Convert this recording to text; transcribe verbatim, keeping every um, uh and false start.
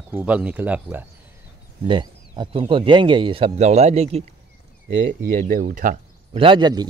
कुबल निकला हुआ है। ले अब तुमको देंगे ये सब दौड़ा लेगी। ये ये ले उठा उठा जल्दी।